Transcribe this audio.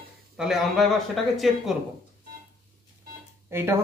তাহলে আমরা এবার সেটাকে চেক করব। এইটা।